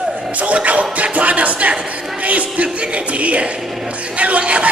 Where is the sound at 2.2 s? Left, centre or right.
Right.